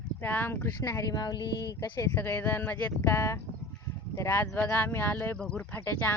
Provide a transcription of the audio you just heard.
रामकृष्ण हरिमाऊली, कसे सगळेजण, मजेत का? तर आज बघा आम्ही आलोय भगूर फाट्याच्या.